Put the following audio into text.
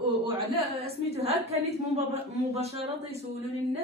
وعلى سميتو هكا نيت مباشرة يسولوني الناس.